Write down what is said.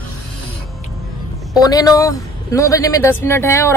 8:45, 9 बजने में 10 मिनट है और।